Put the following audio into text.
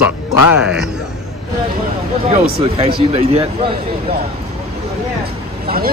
爽快，又是开心的一天。